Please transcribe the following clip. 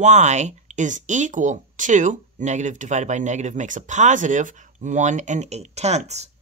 Y is equal to, negative divided by negative makes a positive, 1 8/10.